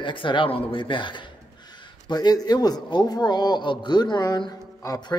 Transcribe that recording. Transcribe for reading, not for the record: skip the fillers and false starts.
X that out on the way back. But it was overall a good run. I pray.